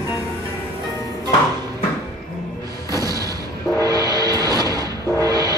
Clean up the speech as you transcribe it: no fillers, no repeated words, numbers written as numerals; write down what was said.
(no speech)